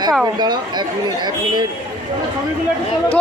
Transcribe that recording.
এক মিনিট দাঁড়াও, এক মিনিট, এক মিনিট।